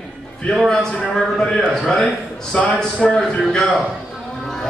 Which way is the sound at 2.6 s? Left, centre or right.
Centre.